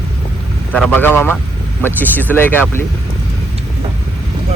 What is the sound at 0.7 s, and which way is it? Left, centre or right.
Speech, centre.